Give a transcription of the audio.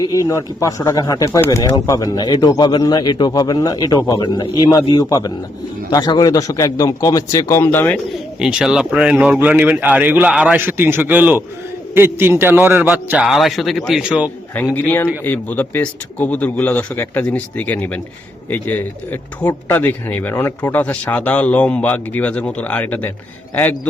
এই নর কি 500 টাকা হাটে পাইবেন? এখন পাবেন না, এটাও পাবেন না, এটাও পাবেন না, এটাও পাবেন না, এই মাদিও পাবেন না। তো আশা করি দর্শক একদম কমের চেয়ে কম দামে ইনশাল্লাহ আপনারা এই নরগুলো নেবেন। আর এগুলো 250-300 কিলো, এই তিনটা নরের বাচ্চা 250 থেকে 300। হাঙ্গেরিয়ান এই বুদাপেস্ট কবুতরগুলা দর্শক একটা জিনিস দেখে নেবেন, এই যে ঠোঁটটা দেখে নেবেন, অনেক ঠোঁট আছে সাদা লম্বা গিরিবাজের মতন, আর এটা দেন একদম।